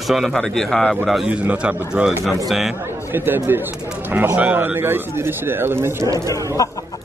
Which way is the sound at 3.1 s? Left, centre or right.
Right.